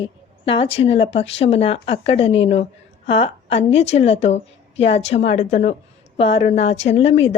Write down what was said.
నా జనుల పక్షమున అక్కడ నేను ఆ అన్యజనులతో వ్యాజ్యమాడుదును. వారు నా జనుల మీద.